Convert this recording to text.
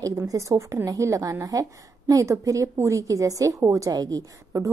एकदम से सॉफ्ट नहीं लगाना है, नहीं तो फिर ये पूरी की जैसे हो जाएगी। तो।